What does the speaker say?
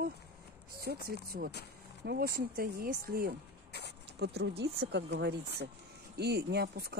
Все цветет. Ну, в общем-то, если потрудиться, как говорится, и не опускать.